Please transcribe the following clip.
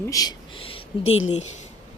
Deli.